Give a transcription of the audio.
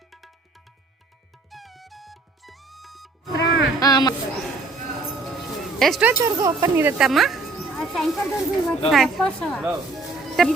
ಹಾಂ, ಎಷ್ಟೊತ್ತವರೆಗೂ ಓಪನ್ ಇರುತ್ತಮ್ಮ? ಸಾಯಂಕಾಲದವರೆಗೂ ಇವತ್ತು ತೆಪ್ಪೋತ್ಸವ.